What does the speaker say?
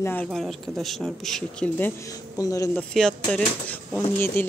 Var arkadaşlar bu şekilde. Bunların da fiyatları 17.